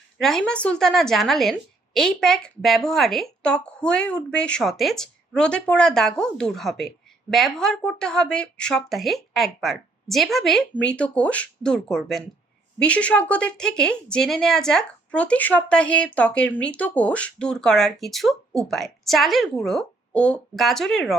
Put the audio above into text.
রাহিমা সুলতানা জানালেন, এই প্যাক ব্যবহারে ত্বক হয়ে উঠবে সতেজ, রোদে পোড়া দাগও দূর হবে। ব্যবহার করতে হবে সপ্তাহে একবার। যেভাবে মৃত কোষ দূর করবেন, বিশেষজ্ঞদের থেকে জেনে নেওয়া যাক প্রতি সপ্তাহে ত্বকের মৃত কোষ দূর করার কিছু উপায়। চালের গুঁড়ো ও গাজরের রস।